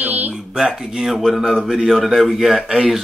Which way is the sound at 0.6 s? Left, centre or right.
Centre.